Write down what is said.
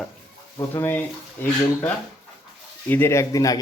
প্রথমে এই গরুটা ঈদের একদিন আগে।